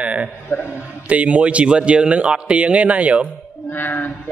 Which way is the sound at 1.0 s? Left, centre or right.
Right.